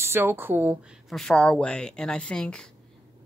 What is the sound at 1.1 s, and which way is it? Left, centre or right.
Speech, centre.